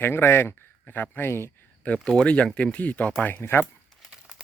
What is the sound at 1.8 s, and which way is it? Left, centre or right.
Speech, left.